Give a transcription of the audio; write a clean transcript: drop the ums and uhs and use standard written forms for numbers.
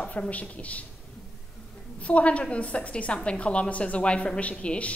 From Rishikesh. 460 something kilometres away from Rishikesh.